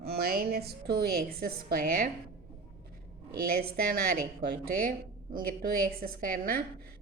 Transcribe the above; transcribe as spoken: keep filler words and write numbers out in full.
Minus two x square less than or equal to, இங்கே two X ஸ்கொயர்னால்.